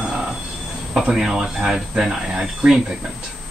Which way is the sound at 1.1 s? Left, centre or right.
Centre.